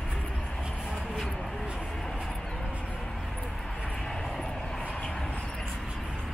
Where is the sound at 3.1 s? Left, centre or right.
Centre.